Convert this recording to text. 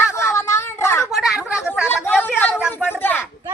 போட்டு அறுக்குறாங்க சார். நாங்க எப்படி அதை நாங்க பண்றது?